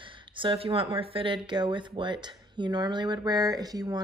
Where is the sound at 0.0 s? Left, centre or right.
Right.